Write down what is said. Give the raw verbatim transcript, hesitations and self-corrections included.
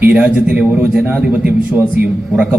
ഈ രാജ്യത്തിലെ ഓരോ ജനാധിപത്യ വിശ്വാസിയും ഉറക്കെ.